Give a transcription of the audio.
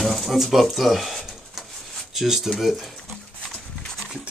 That's about the gist of it. Get